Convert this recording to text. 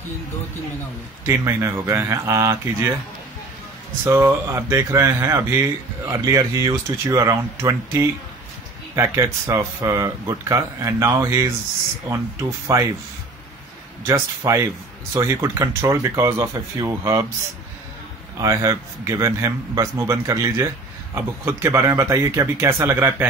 2-3 महीना हो गए। 3 महीने हो गए हैं। आ कीजिए। सो आप देख रहे हैं अभी earlier he used to chew around 20 packets of gutka and now he is on to 5, just 5. So he could control because of a few herbs I have given him. बस मुंह बंद कर लीजिए। अब खुद के बारे में बताइए कि अभी कैसा लग रहा है।